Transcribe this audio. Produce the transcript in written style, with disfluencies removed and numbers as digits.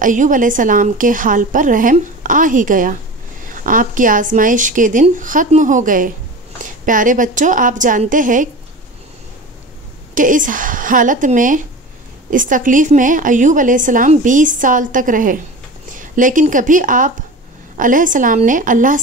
अय्यूब अलैहिस्सलाम के हाल पर रहम आ ही गया। आपकी आजमाइश के दिन ख़त्म हो गए। प्यारे बच्चों, आप जानते हैं कि इस हालत में, इस तकलीफ़ में अय्यूब अलैहिस्सलाम 20 साल तक रहे, लेकिन कभी आप अलैहिस्सलाम ने अल्लाह।